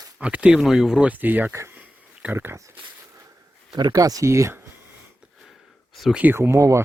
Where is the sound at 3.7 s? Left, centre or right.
Right.